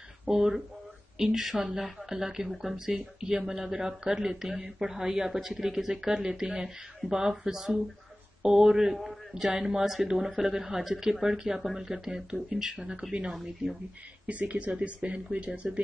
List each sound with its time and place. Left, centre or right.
0.2 s speech: centre
9.3 s speech: centre
13.3 s speech: centre
14.2 s speech: right